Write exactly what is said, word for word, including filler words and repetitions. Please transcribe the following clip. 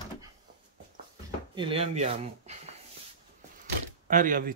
e le andiamo a riavvitare.